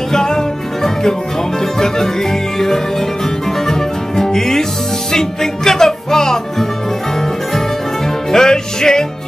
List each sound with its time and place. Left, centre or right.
0.1 s music: centre
3.6 s music: centre
8.3 s music: centre